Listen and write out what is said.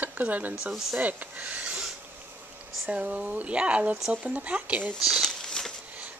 because I've been so sick. So yeah, let's open the package.